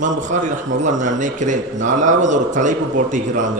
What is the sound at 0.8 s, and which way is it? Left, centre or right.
A man's voice, right.